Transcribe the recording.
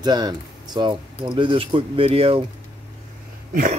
Time. So I'm gonna do this quick video.